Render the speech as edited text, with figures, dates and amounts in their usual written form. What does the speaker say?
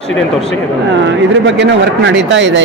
ತೋರಿಸಿ. ಇದ್ರ ಬಗ್ಗೆನೂ ವರ್ಕ್ ನಡೀತಾ ಇದೆ.